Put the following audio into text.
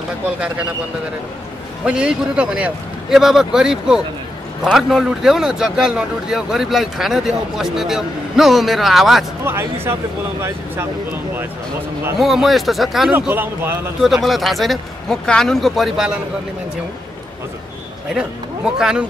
कल कारखाना बन्द गरेर मैले यही कुरो त भने हो। ए बाबा, गरिबको घर नलुट्देऊ न, जग्गा नलुट्देऊ, गरिबलाई खान देऊ, बस्न देऊ न हो मेरो आवाज। म यस्तो छ कानुनको त्यो त मलाई थाहा छैन, म कानुनको परिपालन गर्ने मान्छे हुँ होइन, म कानुन।